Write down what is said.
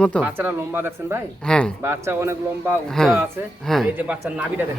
মতো। বাচ্চারা লম্বা দেখছেন ভাই? হ্যাঁ। বাচ্চা অনেক লম্বা উঁচা আছে। এই যে বাচ্চার নাভিটা।